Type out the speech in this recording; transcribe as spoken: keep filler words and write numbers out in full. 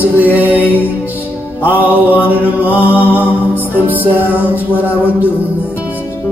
Of the age, all wondered amongst themselves what I would do next.